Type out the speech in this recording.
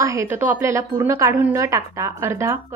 आहे तर तो आपल्याला पूर्ण काढून न टाकता अर्धा.